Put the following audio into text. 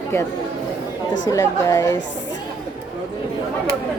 Ito sila, guys.